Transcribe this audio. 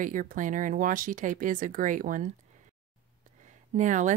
Your planner, and washi tape is a great one. Now